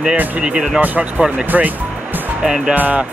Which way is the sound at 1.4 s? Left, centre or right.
Right.